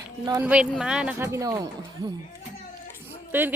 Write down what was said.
นอนเว้นมานะคะ พี่น้อง ตื่น